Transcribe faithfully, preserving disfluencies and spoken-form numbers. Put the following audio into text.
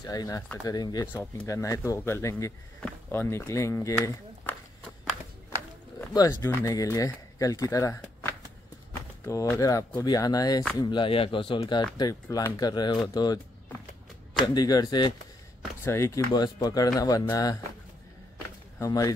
चाय नाश्ता करेंगे, शॉपिंग करना है तो वो कर लेंगे और निकलेंगे बस ढूंढने के लिए कल की तरह। तो अगर आपको भी आना है शिमला या कसोल का ट्रिप प्लान कर रहे हो तो चंडीगढ़ से सही की बस पकड़ना, वरना हमारी।